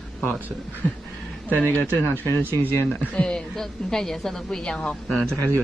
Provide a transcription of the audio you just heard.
不好吃，在那个镇上全是新鲜的。对，这你看颜色都不一样哦。嗯，这还是有。